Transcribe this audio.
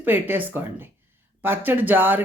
పెట్టేసుకోండి. పచ్చడి జారు.